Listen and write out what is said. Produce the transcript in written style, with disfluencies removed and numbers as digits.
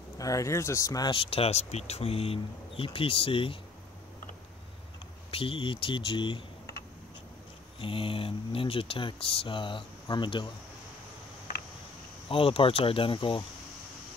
Alright, here's a smash test between EPC, PETG, and NinjaTek's Armadillo. All the parts are identical.